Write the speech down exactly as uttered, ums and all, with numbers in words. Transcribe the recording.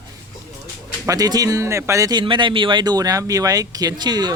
ปฏิทินปฏิทินไม่ได้มีไว้ดูนะครับ มีไว้เขียนชื่อ